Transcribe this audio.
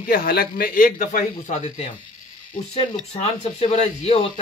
के हलक में एक दफ़ा ही घुसा देते हैं हम। उससे नुकसान सबसे बड़ा ये होता।